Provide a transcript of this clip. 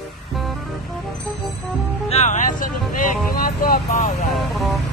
Não, essa do freio aqui matou a pau, galera.